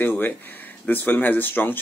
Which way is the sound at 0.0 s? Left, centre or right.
Left.